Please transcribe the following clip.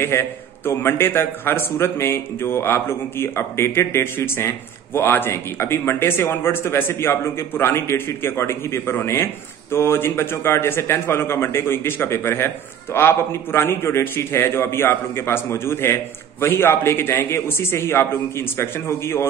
है, तो मंडे तक हर सूरत में जो आप लोगों की updated date sheets हैं वो आ जाएंगी। अभी मंडे से ऑनवर्ड्स तो वैसे भी आप लोगों के पुरानी डेट शीट के अकॉर्डिंग ही पेपर होने हैं। तो जिन बच्चों का जैसे 10th वालों का मंडे को इंग्लिश का पेपर है, तो आप अपनी पुरानी जो डेट शीट है जो अभी आप लोगों के पास मौजूद है वही आप लेके जाएंगे, उसी से ही आप लोगों की इंस्पेक्शन होगी और।